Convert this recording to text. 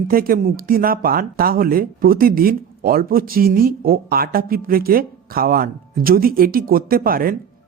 থেকে মুক্তি না পান, তাহলে প্রতিদিন অল্প চিনি ও আটা পিঁপড়েকে খাওয়ান। যদি এটি করতে পারেন,